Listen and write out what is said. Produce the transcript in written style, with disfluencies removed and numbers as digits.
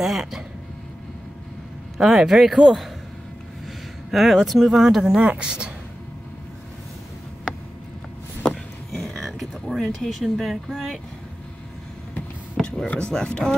That. All right, very cool. All right, let's move on to the next. And get the orientation back right to where it was left off.